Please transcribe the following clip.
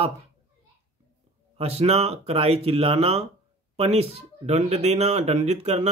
हंसना, क्राई चिल्लाना, पनिश दंड देना, दंडित करना।